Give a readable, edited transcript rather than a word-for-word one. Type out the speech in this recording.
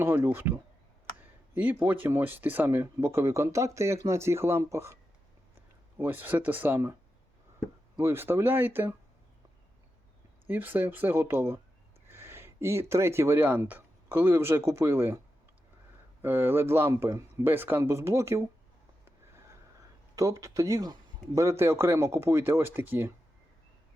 Люфту. І потім ось ті самі бокові контакти, як на цих лампах. Ось все те саме. Ви вставляєте. І все готово. І третій варіант. Коли ви вже купили LED-лампи без канбус-блоків, тобто тоді берете окремо, купуєте ось такі.